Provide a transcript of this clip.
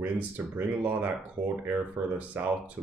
Winds to bring a lot of that cold air further south to